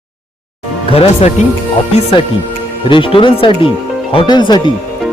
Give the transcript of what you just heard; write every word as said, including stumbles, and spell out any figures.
घरासाठी, ऑफिससाठी, रेस्टॉरंटसाठी, हॉटेलसाठी.